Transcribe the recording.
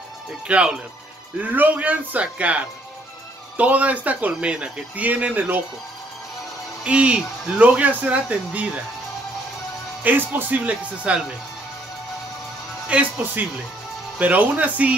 Crawler logran sacar toda esta colmena que tiene en el ojo y logra ser atendida, es posible que se salve. Es posible. Pero aún así,